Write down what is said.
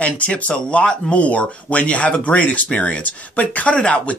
and tips a lot more when you have a great experience. But cut it out with